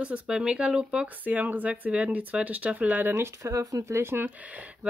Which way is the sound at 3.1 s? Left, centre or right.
Right.